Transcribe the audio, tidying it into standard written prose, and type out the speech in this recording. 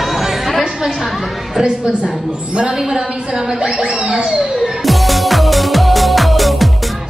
Responsable. Responsable. Maraming maraming salamat. Thank you so much.